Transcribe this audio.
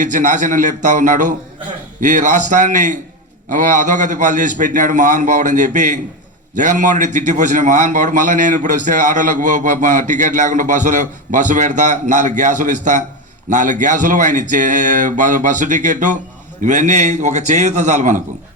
ఇచ్చి నాశనం లేపుతా ఉన్నాడు, ఈ రాష్ట్రాన్ని అధోగతి పాలు చేసి పెట్టినాడు మహానుభావుడు అని చెప్పి జగన్మోహన్ రెడ్డి తిట్టిపోసిన మహానుభావుడు. మళ్ళీ నేను ఇప్పుడు వస్తే ఆటోలకు టికెట్ లేకుండా బస్సు పెడతా, 4 గ్యాసులు ఇస్తా, 4 గ్యాసులు ఆయన ఇచ్చే బస్సు టికెట్, ఇవన్నీ ఒక చేయూత చాలు మనకు.